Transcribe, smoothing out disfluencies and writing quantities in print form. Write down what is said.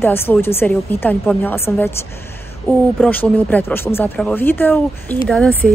Videa Sluđ u seriju u pitanju pominjala sam već u prošlom ili pretprošlom zapravo videu. I danas je